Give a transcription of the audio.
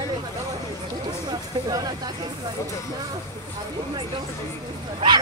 Ima dovoljno iskustva da ona takve stvari zna, ali ima i dovoljno iskustva.